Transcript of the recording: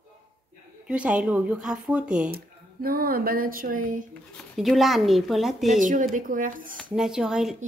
อยู่ไสลูกอยู่คาฟูเต Non, bah Nature et อยู่ร้านนี่เพิ่นละติ Nature et Découverte. Naturel.